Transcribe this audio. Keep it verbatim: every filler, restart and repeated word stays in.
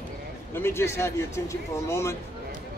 Let me just have your attention for a moment.